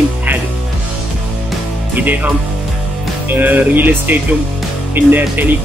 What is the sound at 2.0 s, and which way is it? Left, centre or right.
Speech, right.